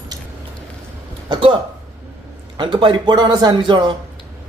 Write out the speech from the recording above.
അക്കോ, അനക്ക് പരിപ്പോടാണോ സാൻഡ്വിച്ച് ആണോ?